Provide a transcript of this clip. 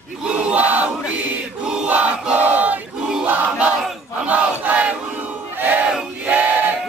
Kua uki, kua koi, kua mau, mamau tai ulu, e uki e.